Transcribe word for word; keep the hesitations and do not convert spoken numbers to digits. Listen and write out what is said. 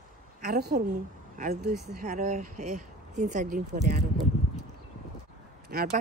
আরও করমু, আর দুই আরো তিন চার দিন পরে আরও করবো। আর।